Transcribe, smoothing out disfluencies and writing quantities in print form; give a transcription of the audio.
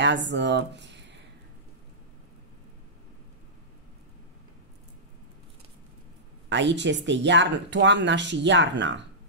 Aici este toamna și iarna.